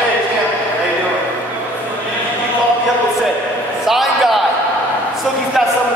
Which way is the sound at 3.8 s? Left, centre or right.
Centre.